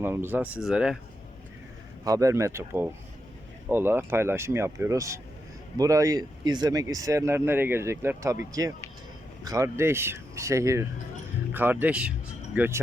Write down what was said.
Kanalımıza sizlere Haber Metropol olarak paylaşım yapıyoruz. Burayı izlemek isteyenler nereye gelecekler? Tabii ki kardeş şehir, kardeş göçer.